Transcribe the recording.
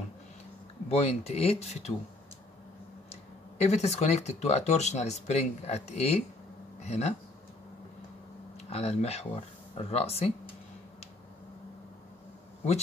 0.8 في 2. If it is connected to a torsional spring at A، هنا على المحور الرأسي.